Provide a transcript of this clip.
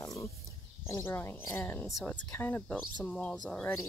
And growing in, so it's kind of built some walls already.